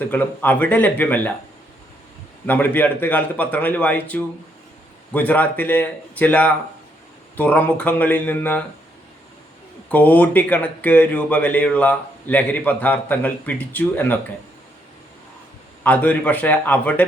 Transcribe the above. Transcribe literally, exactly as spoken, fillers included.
വസ്തുക്കളും അവിടെ ലഭ്യമല്ല. നമ്മളിപ്പോൾ ഈ അടുത്ത കാലത്ത് പത്രങ്ങളിൽ വായിച്ചു, ഗുജറാത്തിലെ ചില തുറമുഖങ്ങളിൽ നിന്ന് കോടിക്കണക്ക് രൂപ വിലയുള്ള ലഹരി പദാർത്ഥങ്ങൾ പിടിച്ചു എന്നൊക്കെ. അതൊരു പക്ഷേ അവിടെ.